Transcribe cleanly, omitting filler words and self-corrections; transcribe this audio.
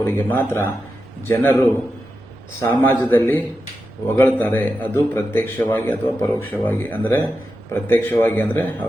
ಅವರಿಗೆ ಮಾತ್ರ ಜನರು ಸಮಾಜದಲ್ಲಿ ಹೊಗಳ್ತಾರೆ. ಅದು ಪ್ರತ್ಯಕ್ಷವಾಗಿ ಅಥವಾ ಪರೋಕ್ಷವಾಗಿ. ಅಂದರೆ ಪ್ರತ್ಯಕ್ಷವಾಗಿ ಅಂದರೆ.